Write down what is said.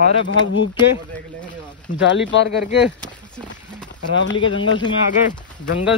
अरे भाग भूग के जाली पार करके अरावली के जंगल से मैं आ गए। जंगल।